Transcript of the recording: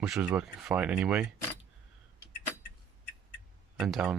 Which was working fine anyway. And down.